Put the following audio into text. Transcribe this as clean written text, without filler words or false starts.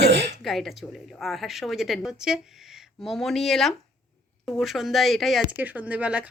গাড়িটা চলে এলো। আর আসার সময় যেটা হচ্ছে মোমো নিয়ে এলাম। শুভ সন্ধ্যায়, এটাই আজকে সন্ধেবেলা।